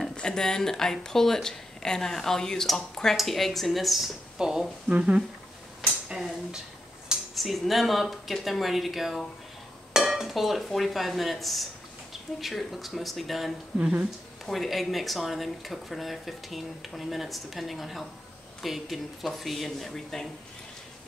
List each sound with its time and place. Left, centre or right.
0.1 s speech: centre
4.4 s speech: centre
4.8 s speech: right
6.1 s a sound: centre
7.3 s speech: centre